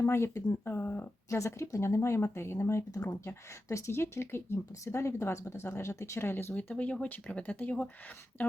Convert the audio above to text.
Для закріплення немає матерії, немає підґрунтя. Тобто є тільки імпульс. І далі від вас буде залежати, чи реалізуєте ви його, чи приведете його.